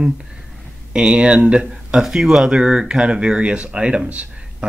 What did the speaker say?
And a few other kind of various items.